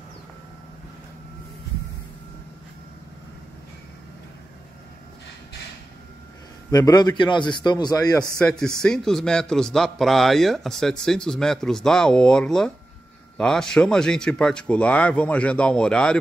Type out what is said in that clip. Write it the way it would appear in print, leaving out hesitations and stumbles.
Lembrando que nós estamos aí a 700 metros da praia, a 700 metros da orla, tá? Chama a gente em particular, vamos agendar um horário.